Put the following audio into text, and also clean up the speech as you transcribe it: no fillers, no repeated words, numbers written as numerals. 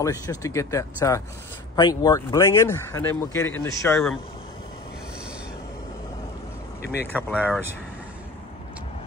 Just to get that paintwork blinging, and then we'll get it in the showroom. Give me a couple hours.